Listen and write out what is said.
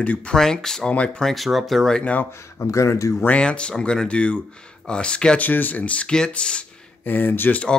Do pranks. All my pranks are up there right now. I'm going to do rants. I'm going to do sketches and skits and just all